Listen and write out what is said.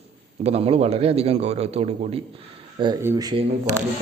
അപ്പോൾ നമ്മൾ വളരെയധികം ഗൗരവത്തോടു കൂടി ഈ വിഷയങ്ങൾ പാലിക്കണം.